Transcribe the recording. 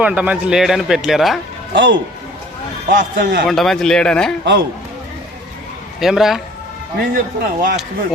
వంట మంచి లేడని పెట్టలేరా? అవు, వాస్తవంగా. వంట మంచి లేడనే? అవు. ఏమ్రా? నేను చెప్తున్నా వాస్తవం.